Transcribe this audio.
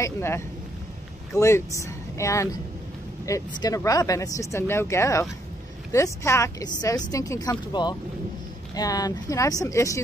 In the glutes, and it's gonna rub, and it's just a no-go. This pack is so stinking comfortable, and you know, I have some issues.